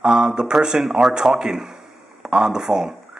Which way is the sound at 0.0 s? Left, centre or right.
Right.